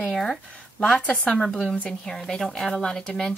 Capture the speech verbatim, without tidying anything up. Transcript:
There. Lots of summer blooms in here. They don't add a lot of dimension.